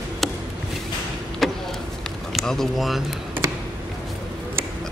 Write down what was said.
Another one.